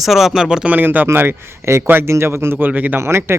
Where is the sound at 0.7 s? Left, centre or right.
Right.